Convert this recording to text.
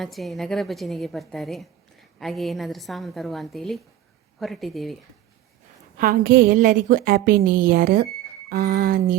ಆಚೆ ನಗರ ಭಜನೆಗೆ ಬರ್ತಾರೆ. ಹಾಗೆ ಏನಾದರೂ ಸಾಮಾನು ತರುವ ಅಂತೇಳಿ ಹೊರಟಿದ್ದೇವೆ. ಹಾಗೆ ಎಲ್ಲರಿಗೂ happy new year.